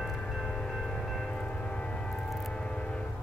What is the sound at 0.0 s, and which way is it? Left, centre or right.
Tubular bells, centre.